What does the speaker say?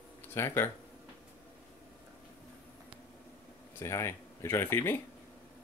Say hi, Claire. Say hi. Are you trying to feed me?